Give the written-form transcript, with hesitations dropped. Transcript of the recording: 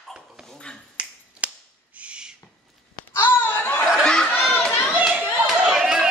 Boom, boom. Shh. Oh, that was good.